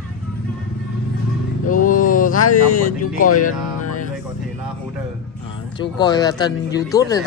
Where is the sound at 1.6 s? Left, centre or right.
Left.